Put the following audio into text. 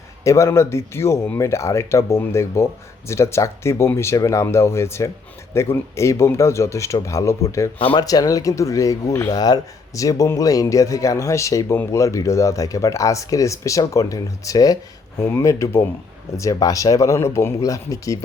এবার আমরা দ্বিতীয় হোমমেড আরেকটা বোম দেখব, যেটা চাকতি বোম হিসেবে নাম দেওয়া হয়েছে। দেখুন, এই বোমটাও যথেষ্ট ভালো ফোটে। আমার চ্যানেলে কিন্তু রেগুলার যে বোমগুলো ইন্ডিয়া থেকে আনা হয় সেই বোমগুলোর ভিডিও দেওয়া থাকে, বাট আজকের স্পেশাল কন্টেন্ট হচ্ছে হোমমেড বোম, যে বাসায় বানানো বোমগুলো আপনি কী।